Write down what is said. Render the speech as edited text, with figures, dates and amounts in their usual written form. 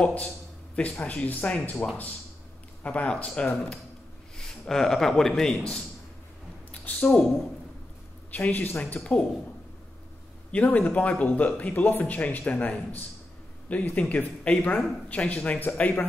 What this passage is saying to us about what it means. Saul changed his name to Paul. You know in the Bible that people often change their names. You think of Abram, changed his name to Abraham.